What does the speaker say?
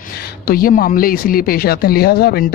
तो ये मामले इसीलिए पेश आते हैं। लिहाजा।